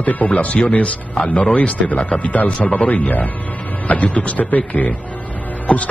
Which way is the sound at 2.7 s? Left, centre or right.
Left.